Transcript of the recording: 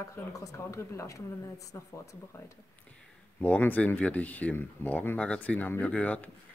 Cross-Country-Belastungen jetzt noch vorzubereiten. Morgen sehen wir dich im Morgenmagazin, haben wir gehört.